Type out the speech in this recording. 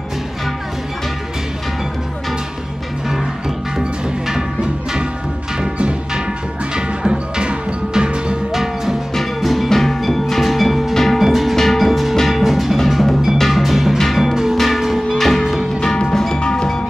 (no speech)